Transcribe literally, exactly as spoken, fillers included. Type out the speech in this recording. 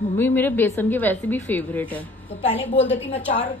Mummy मेरे बेसन के वैसे भी फेवरेट है। तो पहले बोल देती मैं चार।